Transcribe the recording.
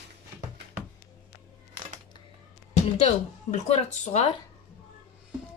نبداو بالكرات الصغار.